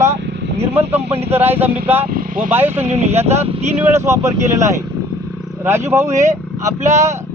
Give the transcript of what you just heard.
निर्मल कंपनीचं राईज अंबिका व बायोसंजीवनी याचा 3 वेळेस वापर केलेला आहे. राजूभाऊ हे आपल्या.